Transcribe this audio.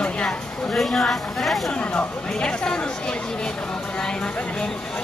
や踊りのアトラクションなど盛りだくさんのステージイベントも行われますので。